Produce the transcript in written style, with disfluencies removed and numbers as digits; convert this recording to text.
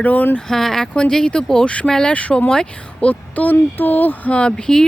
কারণ এখন যেহেতু পৌষ মেলার সময় অত্যন্ত ভিড়।